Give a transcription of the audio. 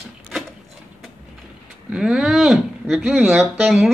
দেখি একটা।